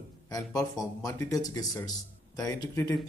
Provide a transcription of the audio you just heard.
and perform multi-touch gestures. The integrated